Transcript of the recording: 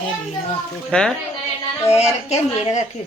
ഏ? ഏലക്കയും ജീരകമൊക്കെ.